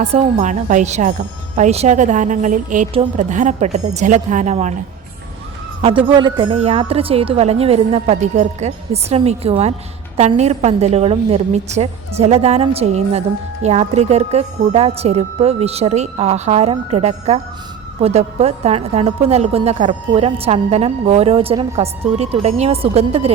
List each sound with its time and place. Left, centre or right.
0.0 s a woman's voice: right
6.1 s a woman's voice: centre